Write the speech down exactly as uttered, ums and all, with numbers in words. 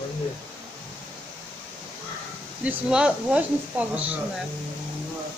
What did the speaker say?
Здесь влажность повышенная.